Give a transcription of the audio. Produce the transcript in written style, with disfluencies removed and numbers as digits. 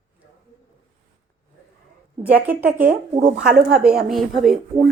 জ্যাকেটটাকে পুরো ভালোভাবে আমি এইভাবে।